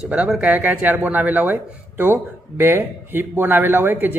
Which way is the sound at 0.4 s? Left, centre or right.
Right.